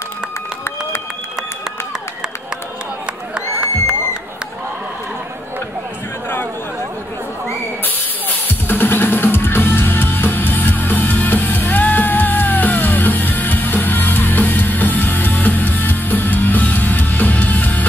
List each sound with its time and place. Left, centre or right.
3.3 s crowd: centre
8.5 s music: left